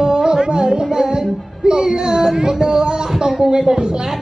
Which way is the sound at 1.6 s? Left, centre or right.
Right.